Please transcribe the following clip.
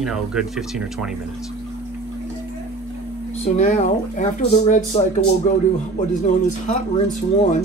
A good 15 or 20 minutes. So now, after the red cycle, we'll go to what is known as Hotrinse 1.